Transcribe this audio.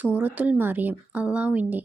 സൂറത്തുൽ മറിയം അള്ളാഹുവിന്റെ.